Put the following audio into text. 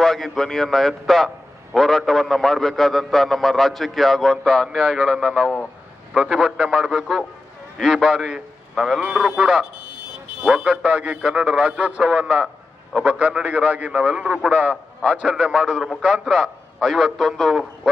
ಧ್ವನಿಯನ್ನ ಎತ್ತ ಹೋರಾಟವನ್ನ ಮಾಡಬೇಕಾದಂತ ನಮ್ಮ ರಾಜ್ಯಕ್ಕೆ ಆಗುವಂತ ಅನ್ಯಾಯಗಳನ್ನ ನಾವು ಪ್ರತಿಭಟನೆ ಮಾಡಬೇಕು. ಈ ಬಾರಿ ನಾವೆಲ್ಲರೂ ಕೂಡ ಒಗ್ಗಟ್ಟಾಗಿ ಕನ್ನಡ ರಾಜ್ಯೋತ್ಸವವನ್ನ ಒಬ್ಬ ಕನ್ನಡಿಗರಾಗಿ ನಾವೆಲ್ಲರೂ ಕೂಡ ಆಚರಣೆ ಮಾಡೋದ್ರ ಮುಖಾಂತರ 51.